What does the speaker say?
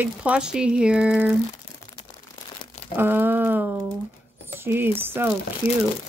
Big plushie here. Oh, she's so cute.